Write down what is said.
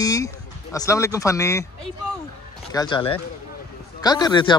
अस्सलाम वालेकुम फनी, क्या हाल चाल है? क्या कर रहे थे आप?